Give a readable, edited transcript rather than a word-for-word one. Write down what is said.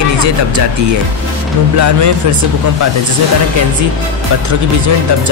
नीचे दब जाती है। नुब्लार में फिर से भूकंप आता है, जिसके कारण केंजी पत्थरों के बीच में दब।